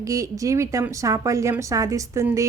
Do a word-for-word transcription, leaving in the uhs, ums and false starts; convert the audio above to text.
జీవితం సాఫల్యం సాధిస్తుంది.